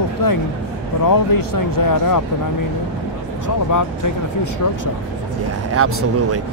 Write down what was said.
Thing, but all of these things add up, and I mean, it's all about taking a few strokes off. Yeah, absolutely.